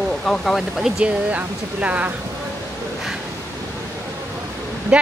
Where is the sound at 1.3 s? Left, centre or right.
Centre.